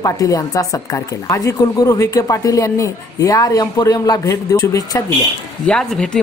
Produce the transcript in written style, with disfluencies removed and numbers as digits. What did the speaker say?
पाटील यांचा सत्कार केला. माजी कुलगुरू व्ही के पाटील यांनी AR एम्पोरियमला भेट देऊन शुभेच्छा दिल्या. याच भेटी.